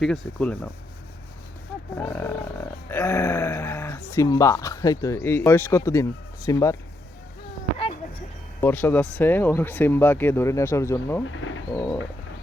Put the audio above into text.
ঠিক আছে, খুলে নাও। সিম্বা, এই তো। এই বয়স কতদিন সিম্বার? 1 বছর। বর্ষা যাচ্ছে ওর সিম্বাকে ধরে নিয়ে আসার জন্য। ও।